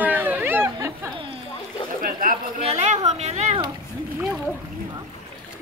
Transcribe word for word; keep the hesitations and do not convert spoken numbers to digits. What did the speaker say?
Me alejo, me alejo.